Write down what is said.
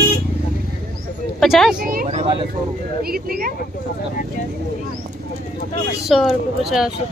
50? 100 रुपये, 50।